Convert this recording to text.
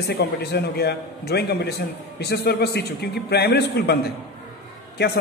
जैसे कंपटीशन हो गया, ड्राइंग कंपटीशन, विशेष तौर पर सीचू, क्योंकि प्राइमरी स्कूल बंद है। क्या?